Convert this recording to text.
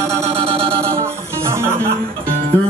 There